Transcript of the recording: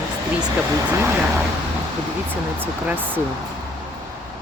Австрійська будівля. Подивіться на цю красу.